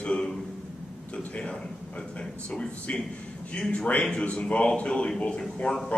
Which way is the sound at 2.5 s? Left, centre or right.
Centre.